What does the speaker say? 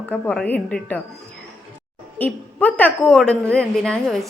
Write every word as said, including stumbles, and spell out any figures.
ഒക്കെ പുറകെ ഉണ്ട് കേട്ടോ. ഇപ്പോൾ തക്കു ഓടുന്നത് എന്തിനാന്ന് ചോദിച്ചാൽ.